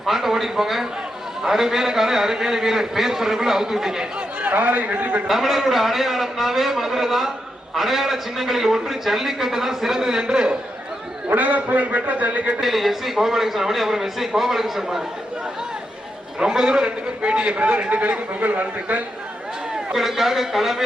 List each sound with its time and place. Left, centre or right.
0.0 s a man's voice: centre
4.4 s a man's voice: right
5.3 s a man's voice: centre; by 10.6 s right
11.3 s a man's voice: right
12.5 s a man's voice: centre
16.4 s a man's voice: right
16.8 s a man's voice: right
17.5 s a man's voice: right
18.3 s a man's voice: right
19.9 s a man's voice: centre